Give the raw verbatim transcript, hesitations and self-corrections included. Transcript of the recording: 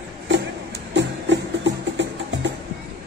(no speech)